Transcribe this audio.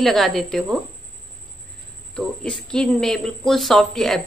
लगा देते हो तो स्किन में बिल्कुल सॉफ्ट।